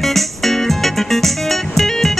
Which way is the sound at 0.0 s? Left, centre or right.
Centre.